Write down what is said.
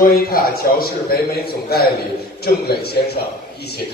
伊卡乔氏北美总代理郑磊先生一起。